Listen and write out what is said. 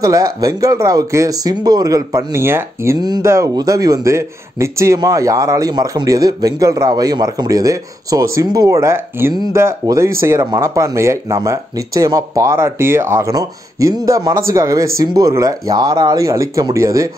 வெங்கல் ராவுக்கு சிம்பு அவர்கள் பண்ணிய இந்த உதவி வந்து நிச்சயமாக யாராலையும் மறக்க முடியாது, வெங்கல் ராவையும் மறக்க முடியாது. ஸோ சிம்புவோட இந்த உதவி செய்கிற மனப்பான்மையை நாம் நிச்சயமாக பாராட்டியே ஆகணும். இந்த மனசுக்காகவே சிம்பு அவர்களை யாராலையும் அழிக்க முடியாது.